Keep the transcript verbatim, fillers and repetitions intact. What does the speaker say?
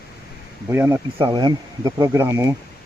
Bo ja napisałem do programu.